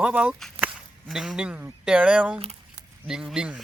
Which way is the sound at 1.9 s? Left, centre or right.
Centre.